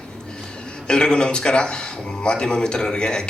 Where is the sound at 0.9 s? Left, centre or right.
Left.